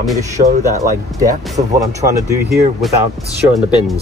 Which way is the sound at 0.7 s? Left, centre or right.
Right.